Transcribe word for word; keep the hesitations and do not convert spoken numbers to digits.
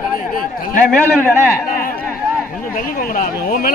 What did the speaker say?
அண்ணே மேலூர் அண்ணே.